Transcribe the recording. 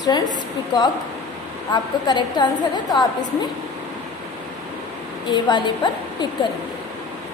Students, peacock आपका correct answer है, तो आप इसमें ए वाले पर टिक करेंगे।